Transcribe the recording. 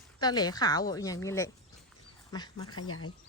ตะเหลขาวอย่างนี้แหละ มาขยาย